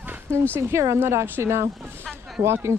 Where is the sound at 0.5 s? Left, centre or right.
Right.